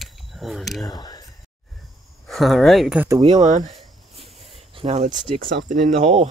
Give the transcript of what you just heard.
Oh no. All right, we got the wheel on. Now let's stick something in the hole.